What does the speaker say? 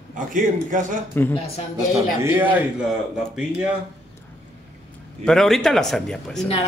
Aquí en mi casa, La sandía y la piña. Y la piña. Pero ahorita la sandía, pues. Y